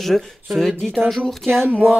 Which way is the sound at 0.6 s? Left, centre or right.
Centre.